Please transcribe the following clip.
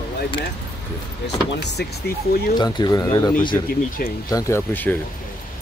Right, Matt? It's 160 for you. Thank you very much. I really No need to appreciate it. Give me change. Thank you, I appreciate it.